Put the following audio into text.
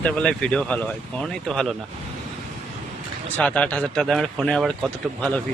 রাতের বেলায় ভিডিও ভালো হয়, ফোনই তো ভালো না। 7-8 হাজার টাকা দামের ফোনে আবার কতটুকু ভালো।